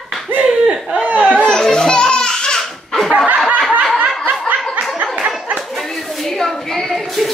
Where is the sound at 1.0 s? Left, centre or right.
Right.